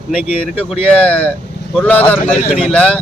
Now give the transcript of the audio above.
இன்னைக்கு இருக்கக்கூடிய பொருளாதார நெருக்கடியில்.